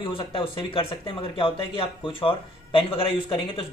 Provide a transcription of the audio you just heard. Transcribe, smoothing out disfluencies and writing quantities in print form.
हो सकता है, उससे भी कर सकते हैं, मगर क्या होता है कि आप कुछ और पेन वगैरह यूज़ करेंगे तो।